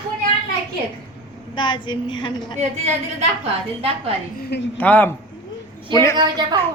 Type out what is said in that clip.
कोणी आणलाय केक? दाजींनी आणला. तिला दाखवा, तिला दाखवा रे. थांब. शेडगावच्या भाऊ.